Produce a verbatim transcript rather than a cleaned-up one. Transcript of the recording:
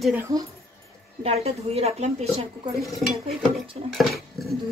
যে দেখো ডালটা ধুয়ে রাখলাম প্রেশার কুকারে, দেখাই তো যাচ্ছে না।